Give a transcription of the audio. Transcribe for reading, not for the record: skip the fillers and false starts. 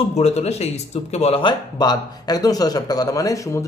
গড়ে তোলে, সেই স্তূপকে বলা হয় বাঁধ। একদম সোজা সাপটা কথা, মানে সমুদ্র।